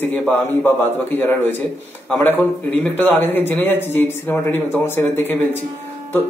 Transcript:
বা আমি বা বাদ বাকি যারা রয়েছে, আমরা এখন রিমেকটা তো আগে থেকে জেনে যাচ্ছি যে এই সিনেমাটা রিমেক, তখন সেটা দেখে ফেলছি। তো।